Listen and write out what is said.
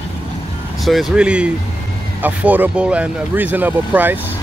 So it's really affordable and a reasonable price.